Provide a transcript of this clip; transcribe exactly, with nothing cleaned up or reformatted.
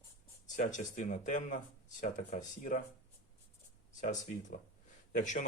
Ця частина темна, ця така сіра, ця світла. Якщо